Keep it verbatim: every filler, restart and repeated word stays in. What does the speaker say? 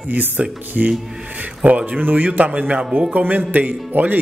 Isso aqui. Ó, diminuí o tamanho da minha boca, aumentei. Olha.